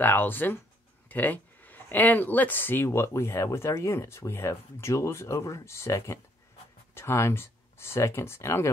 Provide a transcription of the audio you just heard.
1,000, okay? And let's see what we have with our units. We have joules over second times seconds, and I'm going